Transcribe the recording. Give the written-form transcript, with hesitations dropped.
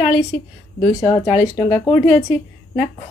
240 ଟଙ୍କା କେଉଁଠି ଅଛି ନା?